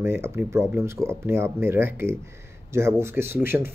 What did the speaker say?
में अपनी प्रॉब्लम्स को अपने आप में रह के जो है वो उसके सोल्यूशन।